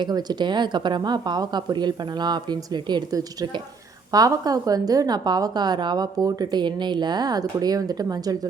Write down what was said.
வேக வச்சுட்டேன். அதுக்கப்புறமா பாவக்காய் பொரியல் பண்ணலாம் அப்படின்னு சொல்லிட்டு எடுத்து வச்சுட்ருக்கேன். பாவக்காவுக்கு வந்து நான் பாவக்காய் ராவாக போட்டுட்டு எண்ணெயில் அது கூடயே வந்துட்டு மஞ்சள் தூள்.